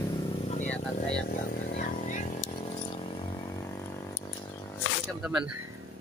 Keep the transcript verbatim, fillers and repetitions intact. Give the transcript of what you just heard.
Niatan saya yang bangun ya. Ini teman-teman.